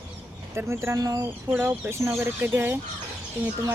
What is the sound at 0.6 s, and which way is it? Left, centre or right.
Speech, right.